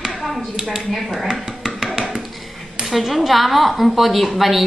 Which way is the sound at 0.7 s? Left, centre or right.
Centre.